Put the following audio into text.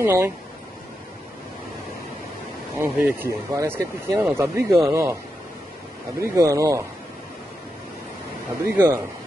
Não, hein? Vamos ver aqui. Parece que é pequena não. Tá brigando, ó. Tá brigando, ó. Tá brigando.